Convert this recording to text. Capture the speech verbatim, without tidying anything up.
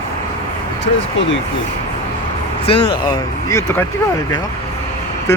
트랜스퍼도 있고. 저는 어, 이것도 같이 가야 돼요?